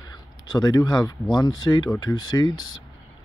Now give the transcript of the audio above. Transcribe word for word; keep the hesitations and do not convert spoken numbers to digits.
So they do have one seed or two seeds.